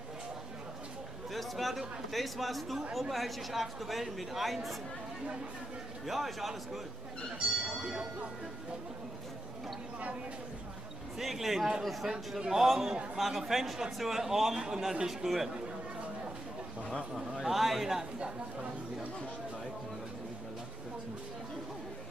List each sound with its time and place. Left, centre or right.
1.3 s a sound: centre
2.0 s a man's voice: centre
6.0 s a man's voice: centre
7.3 s a sound: right
11.1 s a man's voice: centre
17.4 s a man's voice: centre